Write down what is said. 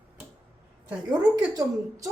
자, 요렇게 좀.